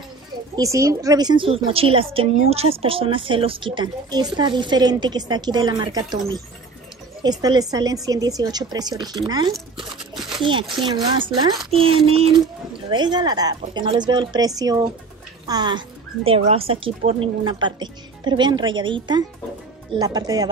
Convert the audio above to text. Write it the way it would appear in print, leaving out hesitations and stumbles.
Y sí, revisen sus mochilas, que muchas personas se los quitan. Esta diferente que está aquí de la marca Tommy. Esta les sale en 118 precio original. Y aquí en Ross la tienen regalada, porque no les veo el precio de Ross aquí por ninguna parte. Pero vean, rayadita la parte de abajo.